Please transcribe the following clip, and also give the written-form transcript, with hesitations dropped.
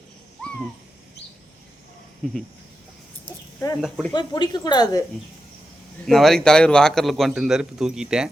இந்த புடி. போய் பிடிக்க கூடாது. நான் வரைக்கும் தலைவர் வாக்கரில் கொண்டு இருந்தார், இப்போ தூக்கிட்டேன்.